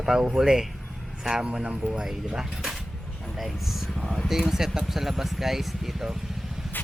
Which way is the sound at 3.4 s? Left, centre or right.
Centre.